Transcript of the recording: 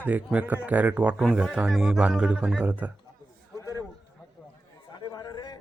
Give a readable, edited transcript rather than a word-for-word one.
एकमेकात कॅरेट वाटून घेता आणि भानगडी पण करता.